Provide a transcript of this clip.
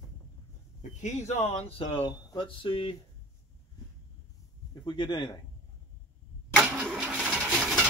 The key's on, so let's see if we get anything.